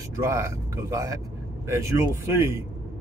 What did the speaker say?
Drive, because as you'll see,